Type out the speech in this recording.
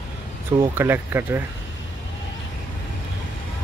सो वो कलेक्ट कर रहे हैं।